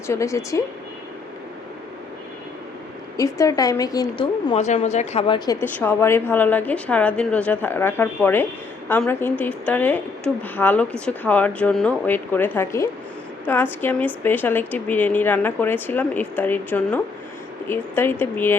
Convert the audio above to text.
চলে এসেছি। ইফতার টাইমে কিন্তু মজার মজার খাবার খেতে সবারই ভালো লাগে। সারাদিন রোজা রাখার পরে আমরা কিন্তু ইফতারে একটু ভালো কিছু খাওয়ার জন্য ওয়েট করে থাকি। তো আজকে আমি স্পেশাল একটি বিরিয়ানি রান্না করেছিলাম ইফতারির জন্য। ইফতারিতে বিরিয়ানি।